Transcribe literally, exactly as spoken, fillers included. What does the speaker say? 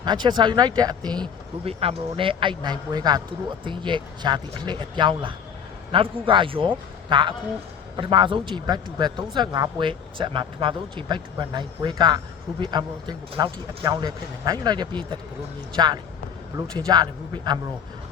Manchester United အသင်း Ruben Amorim နဲ့အဲ့နိုင်ပွဲကသူတို့အသင်းရဲ့ရာသီအလှည့်အပြောင်းလား။နောက်တစ်ခုကရောဒါအခုပထမဆုံးချိန် back to back သုံးဆယ့်ငါးပွဲဆက်မှာပထမဆုံးချိန် back to back နိုင်ပွဲက Ruben Amorim အသင်းကိုဘယ်လောက်ထိအပြောင်းလဲဖြစ်နေ Man United ပရိသတ်တွေဘယ်လိုမြင်ကြလဲဘယ်လိုထင်ကြလဲ Ruben Amorim?